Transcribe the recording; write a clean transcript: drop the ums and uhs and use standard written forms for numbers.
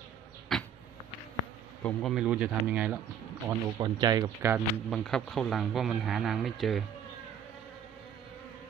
ผมก็ไม่รู้จะทำยังไงแล้วอ่อนอกอ่อนใจกับการบังคับเข้ารังเพราะมันหานางไม่เจอ